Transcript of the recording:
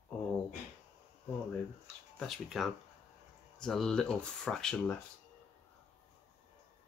All in, as best we can. There's a little fraction left.